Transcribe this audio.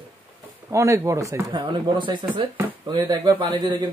অনেক বড় সাইজ। হ্যাঁ, অনেক বড় সাইজ আছে এবং এটা একবার পানি দিলে কিন্তু।